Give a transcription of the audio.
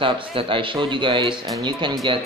Steps that I showed you guys, and you can get